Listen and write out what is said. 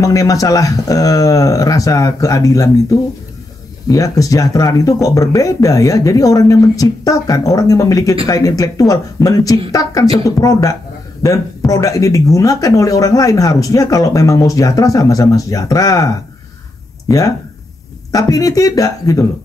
Mengenai masalah rasa keadilan itu, ya, kesejahteraan itu kok berbeda ya. Jadi orang yang menciptakan, orang yang memiliki kekayaan intelektual menciptakan satu produk dan produk ini digunakan oleh orang lain, harusnya kalau memang mau sejahtera sama-sama sejahtera, ya. Tapi ini tidak gitu loh.